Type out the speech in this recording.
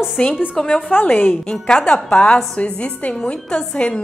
Simples como eu falei. Em cada passo existem muitas